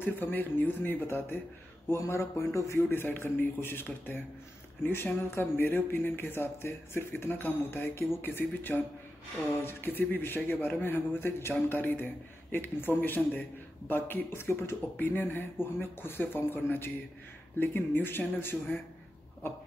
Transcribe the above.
सिर्फ हमें एक न्यूज़ नहीं बताते, वो हमारा point of view decide करने की कोशिश करते हैं। न्यूज़ चैनल का मेरे ओपिनियन के हिसाब से सिर्फ इतना काम होता है कि वो किसी भी विषय के बारे में हमें बस एक जानकारी दें, एक इन्फॉर्मेशन दें, बाकी उसके ऊपर जो ओपिनियन है वो हमें खुद से फॉर्म करना चाहिए। लेकिन न्यूज़ चैनल्स जो हैं अब।